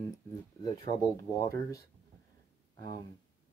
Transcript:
The Troubled Waters.